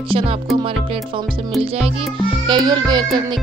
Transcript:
आपको हमारे प्लेटफॉर्म से मिल जाएगी। कैजुअल वेयर करने।